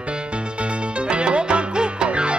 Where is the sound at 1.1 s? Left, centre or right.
Right.